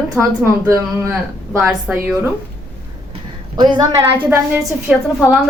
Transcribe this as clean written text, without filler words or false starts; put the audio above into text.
Tanıtmadığımı varsayıyorum. O yüzden merak edenler için fiyatını falan.